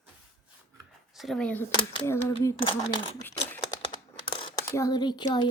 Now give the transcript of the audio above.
Sıra beyaza dönüş. Beyazlar büyük bir hamle yapmıştır. Siyahları ikiye.